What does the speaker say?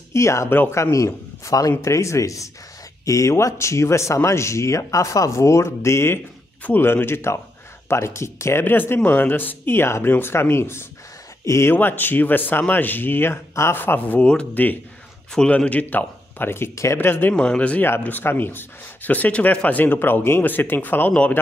E abra o caminho. Fala em 3 vezes. Eu ativo essa magia a favor de fulano de tal, para que quebre as demandas e abra os caminhos. Eu ativo essa magia a favor de fulano de tal, para que quebre as demandas e abra os caminhos. Se você estiver fazendo para alguém, você tem que falar o nome da